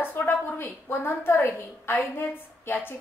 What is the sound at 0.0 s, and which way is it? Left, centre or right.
A woman's voice, left.